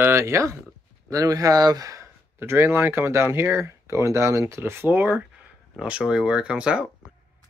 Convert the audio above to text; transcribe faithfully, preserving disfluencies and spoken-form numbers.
Uh, yeah, then we have the drain line coming down here, going down into the floor, and I'll show you where it comes out.